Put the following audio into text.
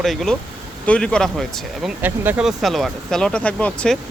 এগুলো তৈরি করা হয়েছে। এবং এখন দেখাবো সালোয়ার। সালোয়ারটা থাকবে হচ্ছে